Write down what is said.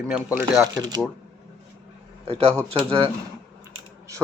Premium quality আখের গুড়। এটা হচ্ছে যে।